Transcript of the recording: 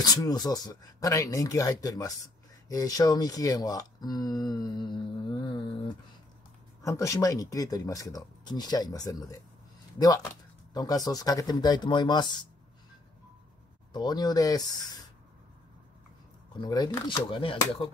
のソース、かなり年季が入っております。賞味期限は、半年前に切れておりますけど、気にしちゃいませんので。では、とんかつソースかけてみたいと思います。投入です。このぐらいでいいでしょうかね。味が濃く。